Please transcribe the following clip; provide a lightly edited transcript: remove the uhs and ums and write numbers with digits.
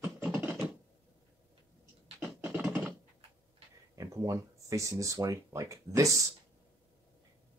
And put one facing this way like this.